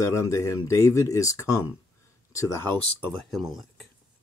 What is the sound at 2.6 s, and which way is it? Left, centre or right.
Speech, centre.